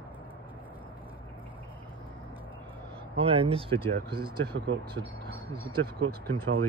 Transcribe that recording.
I'm going to end this video because it's difficult to control.